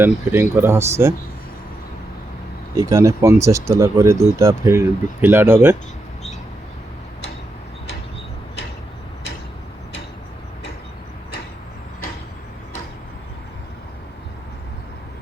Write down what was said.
Fitting করা হচ্ছে। এখানে 50 তলা করে দুইটা ফ্ল্যাট হবে।